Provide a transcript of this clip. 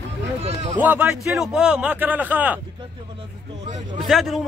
הוא הבית שלו פה, מה קרה לך? בסדר, הוא.